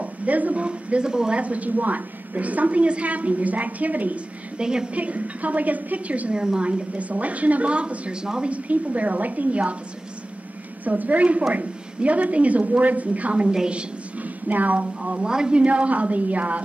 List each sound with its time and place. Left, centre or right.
0.0 s a woman's voice: right
0.7 s speech: right
1.4 s a woman's voice: right
4.6 s speech: centre
4.9 s a woman's voice: right
6.3 s a woman's voice: right
8.5 s a woman's voice: right
10.9 s a woman's voice: right
14.2 s a woman's voice: right
15.0 s speech: right
15.6 s a woman's voice: right